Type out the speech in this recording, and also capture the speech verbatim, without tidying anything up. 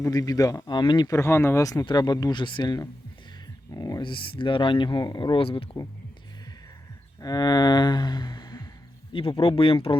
Буде біда. А мені перга на весну треба дуже сильно. Ось для раннього розвитку. Е- і попробуємо.